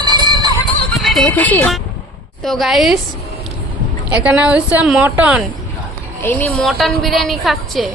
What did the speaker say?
তুমি খুশি? তো গাইস, এখানে হচ্ছে মটন, এই নিয়ে মটন বিরিয়ানি খাচ্ছে।